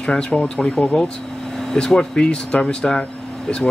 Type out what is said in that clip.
Transformer, 24 volts. It's what feeds the thermostat. It's